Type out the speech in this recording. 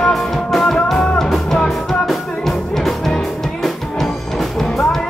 About all the fucked up things you make me do. My